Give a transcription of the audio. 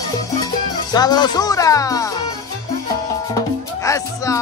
¡Sabrosura! ¡Esa!